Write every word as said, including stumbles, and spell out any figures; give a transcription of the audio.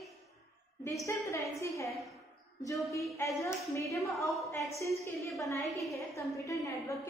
Digital currency है जो कि as a medium of exchange के लिए बनाई गई है कंप्यूटर नेटवर्क।